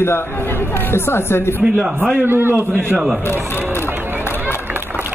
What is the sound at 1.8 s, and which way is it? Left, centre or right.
A man's voice, right.